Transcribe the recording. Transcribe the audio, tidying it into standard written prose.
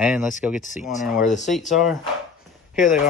And let's go get the seats. Wondering where the seats are? Here they are.